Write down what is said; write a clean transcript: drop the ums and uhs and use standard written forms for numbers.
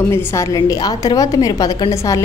9 సార్లు అండి. ఆ తర్వాత మీరు 11 సార్లు.